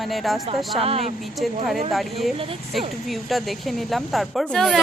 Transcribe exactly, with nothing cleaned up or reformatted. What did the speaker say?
মানে রাস্তার সামনে বিচের ধারে দাঁড়িয়ে একটু ভিউটা দেখে নিলাম, তারপর রুমে।